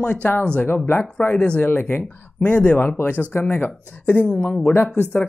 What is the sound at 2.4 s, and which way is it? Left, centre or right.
Speech, left.